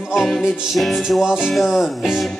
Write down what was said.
Up midships to our sterns.